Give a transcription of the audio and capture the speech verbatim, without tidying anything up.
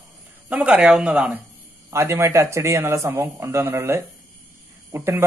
നമുക്കറിയാവുന്നതാണ്, ആദ്യമായിട്ട് അച്ചടി എന്നുള്ള സംഭവം കൊണ്ടുവന്നിട്ടുള്ളത് ഗുട്ടൻബർഗ്.